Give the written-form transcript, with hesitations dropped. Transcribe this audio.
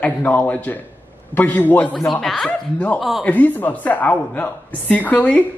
Acknowledge it. But he was not upset. No. Oh. If he's upset, I would know. Secretly,